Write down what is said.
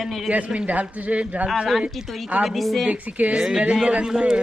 ইয়াসমিন ঢালতেছে, ঢালছে। আর aunty তৈরি করে দিছে। দেখছি কে।